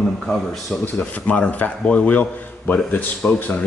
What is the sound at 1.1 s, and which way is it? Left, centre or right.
Speech, centre.